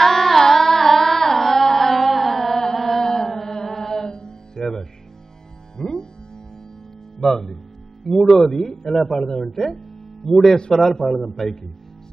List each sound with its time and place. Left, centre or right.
0.0 s carnatic music: centre
5.8 s music: centre
7.2 s speech: centre